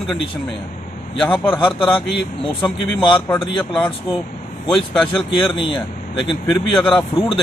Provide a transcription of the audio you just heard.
Condition में है। यहाँ पर हर तरह की मौसम की भी मार पड़ रही है प्लांट्स को, कोई स्पेशल केयर नहीं है, लेकिन फिर भी अगर आप फ्रूट।